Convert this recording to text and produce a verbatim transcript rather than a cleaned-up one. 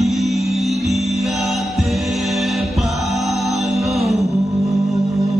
Dia te palo.